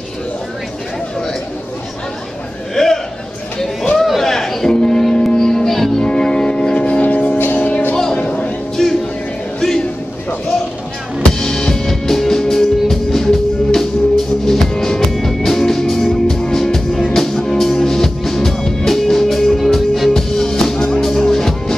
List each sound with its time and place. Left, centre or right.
2.7 s a sound: centre
3.9 s music: centre; by 7.8 s left
7.9 s music: left
8.8 s music: centre
11.2 s music: centre